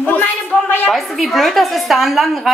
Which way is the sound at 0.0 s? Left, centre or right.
Left.